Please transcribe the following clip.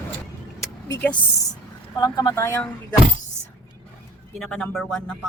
Bigas. Walang kamatayang bigas. Pinaka number one na.